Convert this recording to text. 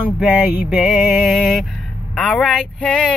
Baby. All right, hey.